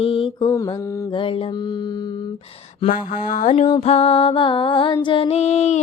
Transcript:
నీకు మంగళం. మహానుభావాంజనేయ.